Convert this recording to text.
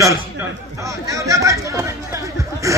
चल।